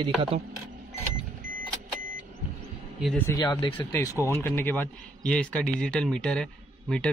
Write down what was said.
दिखाता हूँ। ये जैसे कि आप देख सकते हैं, इसको ऑन करने के बाद ये इसका डिजिटल मीटर है। मीटर।